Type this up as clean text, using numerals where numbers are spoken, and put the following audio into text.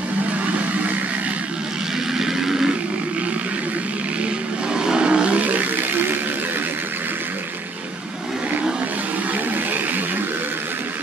(no speech)